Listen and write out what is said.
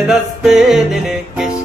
دستے دل۔